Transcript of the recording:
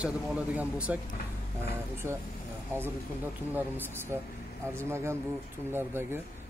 Deb oladigan bo'lsak, o'sha hozirgi kunda tunlarimiz qisqa, arzimagan bu tunlardagi.